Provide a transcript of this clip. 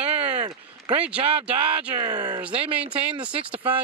Third. Great job, Dodgers. They maintain the 6-5.